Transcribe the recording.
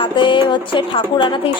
হাতে হচ্ছে ঠাকুর আনা থেকে।